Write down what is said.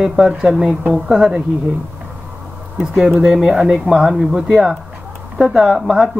पर चलने को कह रही है। इसके हृदय में अनेक महान विभूतियाँ तथा महात्मा।